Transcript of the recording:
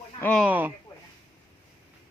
เออ